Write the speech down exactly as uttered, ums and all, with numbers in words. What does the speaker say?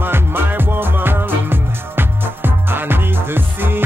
My woman, I need to see.